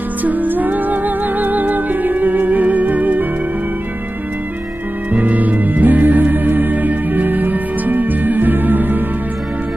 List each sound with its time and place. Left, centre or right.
0.2 s music: right
5.1 s music: right